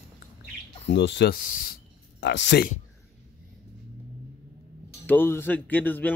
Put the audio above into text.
No seas así. Todos dicen que eres bien.